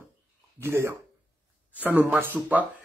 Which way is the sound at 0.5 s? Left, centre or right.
Right.